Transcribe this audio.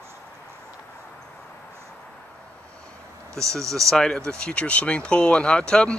This is the site of the future swimming pool and hot tub.